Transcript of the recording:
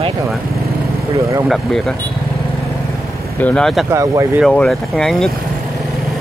Các bạn, cái đường nó đặc biệt á. Đường đó chắc quay video là chắc ngắn nhất.